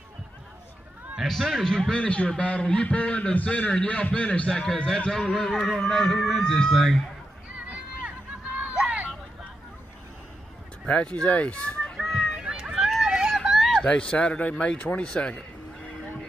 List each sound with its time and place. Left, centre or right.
1.1 s a man's voice: centre
7.5 s run: centre
11.1 s speech: centre
12.0 s run: centre
13.8 s a man's voice: centre